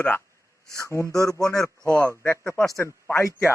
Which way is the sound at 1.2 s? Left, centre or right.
Left.